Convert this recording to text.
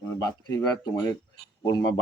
তোমরা ভাত খাইবা, তোমার কোরমা।